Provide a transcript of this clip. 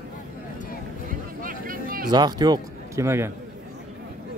Zaxt yo'q, kelmagan.